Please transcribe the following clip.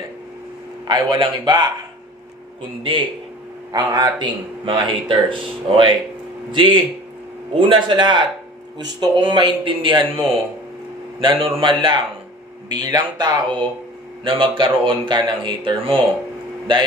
Ay walang iba kundi ang ating mga haters. Okay. G, una sa lahat, gusto kong maintindihan mo na normal lang bilang tao na magkaroon ka ng hater mo. Dahil